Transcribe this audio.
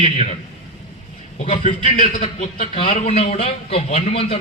ఒక 15 డేస్ తర్వాత కొత్త కారు కొన్నా కూడా ఒక 1 మంత్.